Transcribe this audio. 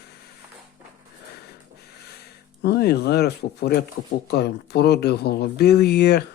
Ну і зараз по порядку покажемо. Породи голубів є.